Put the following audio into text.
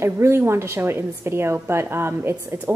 I really wanted to show it in this video, but it's